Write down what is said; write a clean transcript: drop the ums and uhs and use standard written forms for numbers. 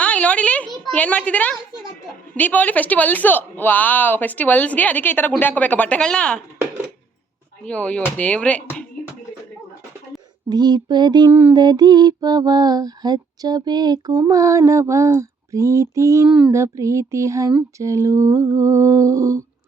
ಇಲ್ಲಿ ನೋಡಿಲಿ, ಏನ್ ಮಾಡ್ತಿದ್ದೀರಾ? ದೀಪಾವಳಿ ಫೆಸ್ಟಿವಲ್ಸು. ವಾವ್, ಫೆಸ್ಟಿವಲ್ಸ್ಗೆ ಅದಕ್ಕೆ ಈ ಥರ ಗುಡ್ಡೆ ಹಾಕೋಬೇಕಾ ಬಟ್ಟೆಗಳನ್ನ? ಅಯ್ಯೋ ಅಯ್ಯೋ ದೇವ್ರೆ. ದೀಪದಿಂದ ದೀಪವ ಹಚ್ಚಬೇಕು ಮಾನವ, ಪ್ರೀತಿಯಿಂದ ಪ್ರೀತಿ ಹಂಚಲು.